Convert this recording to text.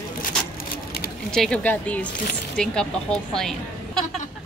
And Jacob got these to stink up the whole plane.